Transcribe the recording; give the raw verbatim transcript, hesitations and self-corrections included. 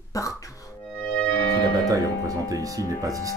Partout. Si la bataille représentée ici n'est pas